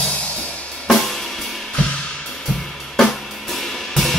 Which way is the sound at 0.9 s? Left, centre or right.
Centre.